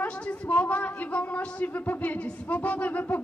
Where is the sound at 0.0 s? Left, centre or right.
Left.